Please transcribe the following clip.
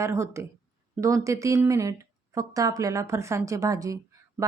होते. 2 ते 3 मिनिट फक्त आपल्याला फरसाणची भाजी.